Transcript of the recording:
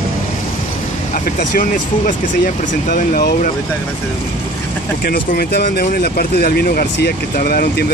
Afectaciones, fugas que se hayan presentado en la obra. Ahorita, gracias a Dios. Porque nos comentaban de una en la parte de Albino García que tardaron tiempo.